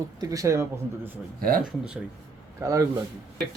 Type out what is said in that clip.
প্রত্যেকটা শাড়ি আমার পছন্দ হয়েছে ভাই। হ্যাঁ? খুব সুন্দর শাড়ি, কালারগুলো কি।